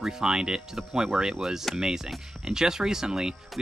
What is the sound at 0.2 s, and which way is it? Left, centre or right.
Speech, right.